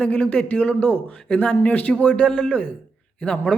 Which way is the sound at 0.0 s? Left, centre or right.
Left.